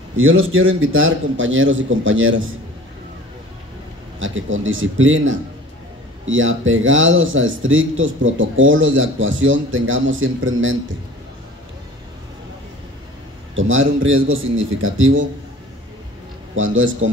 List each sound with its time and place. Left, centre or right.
0.2 s speech: right
4.2 s speech: right
13.6 s a man's voice: right
16.5 s speech: right